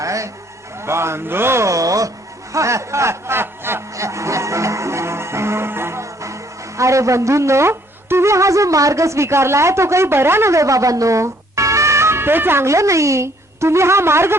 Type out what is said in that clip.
बांधो. अरे बंधूंनो, तुम्ही हा जो मार्ग स्वीकारलाय तो काही बरा नव्हे बाबांनो, ते चांगलं नाही. तुम्ही हा मार्ग.